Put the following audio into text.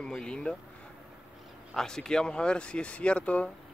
Muy lindo. Así que vamos a ver si es cierto.